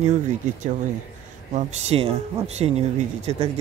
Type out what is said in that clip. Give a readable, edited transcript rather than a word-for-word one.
Не увидите вы. Вообще, вообще не увидите. Это где